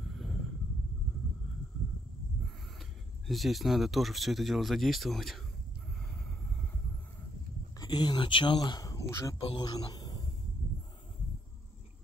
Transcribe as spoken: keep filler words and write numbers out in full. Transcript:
Здесь надо тоже все это дело задействовать. И начало уже положено.